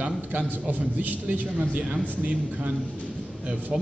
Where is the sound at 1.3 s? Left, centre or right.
Right.